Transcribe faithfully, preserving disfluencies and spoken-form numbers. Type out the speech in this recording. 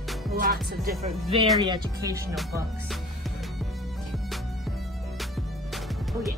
Lots of different very educational books. Oh yeah.